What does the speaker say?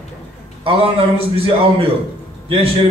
Alanlarımız bizi almıyor. Gençlerimiz.